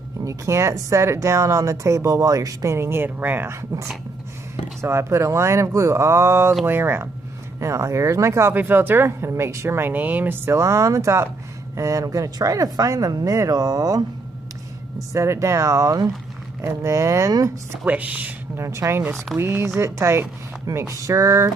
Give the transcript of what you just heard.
And you can't set it down on the table while you're spinning it around. So I put a line of glue all the way around. Now here's my coffee filter. I'm gonna make sure my name is still on the top. And I'm gonna try to find the middle and set it down and then squish. And I'm trying to squeeze it tight and make sure.